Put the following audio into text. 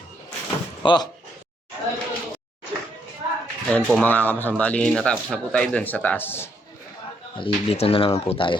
Oh! Ayan po mga kamasang, bali natapos na po tayo dun sa taas. Bali dito na naman po tayo.